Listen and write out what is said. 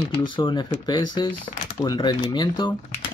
Incluso en FPS o en rendimiento.